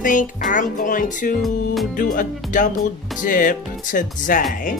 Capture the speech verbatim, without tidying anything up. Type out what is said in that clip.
Think I'm going to do a double dip today.